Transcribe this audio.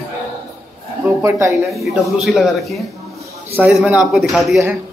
Proper tile है, ये WC लगा रखी है। साइज़ मैंने आपको दिखा दिया है।